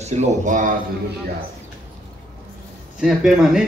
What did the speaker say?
Ser louvado, elogiado. Sem a permanente